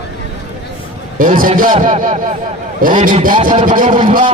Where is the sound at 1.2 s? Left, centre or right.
Right.